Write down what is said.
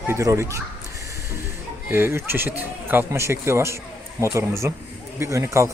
Hidrolik. 3 çeşit kalkma şekli var motorumuzun. Bir önü kalk.